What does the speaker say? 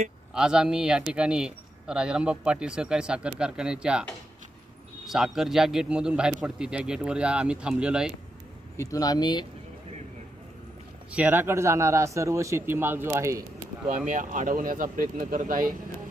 आज आम्ही या ठिकाणी राजारामबापू पाटील सहकारी साखर कारखान्याच्या साखर ज्या गेटमधून बाहेर पडते त्या गेटवर आम्ही थांबलेलो आहे. इथून आम्ही शहराकडे जाणारा सर्व शेतीमाल जो आहे तो आम्ही अडवण्याचा प्रयत्न करत आहे.